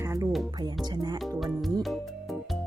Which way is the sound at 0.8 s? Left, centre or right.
Right.